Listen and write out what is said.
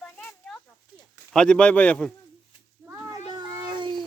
Hadi bay bay yapın. Bye bye.